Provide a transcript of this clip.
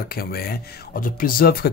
रखे हुए हैं और जो प्रिजर्व का।